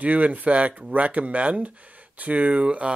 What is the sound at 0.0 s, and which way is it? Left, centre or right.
Speech, right.